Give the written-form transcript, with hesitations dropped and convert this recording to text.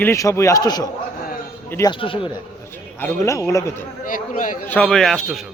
এগুলি সব ওই 800, এটি 800 করে। আচ্ছা, আর ওগুলা কত? সব ওই 800।